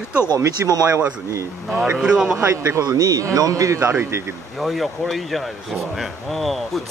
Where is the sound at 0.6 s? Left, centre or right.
Right.